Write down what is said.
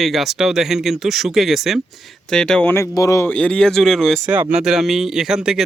এই গাছটাও দেখেন কিন্তু শুকে গেছে। তো এটা অনেক বড় এরিয়া জুড়ে রয়েছে। আপনাদের আমি এখান থেকে।